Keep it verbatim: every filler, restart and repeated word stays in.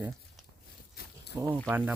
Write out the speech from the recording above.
โอ้ปานดำ.